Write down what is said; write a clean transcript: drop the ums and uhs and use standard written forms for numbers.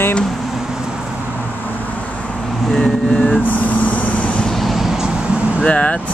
Name is that.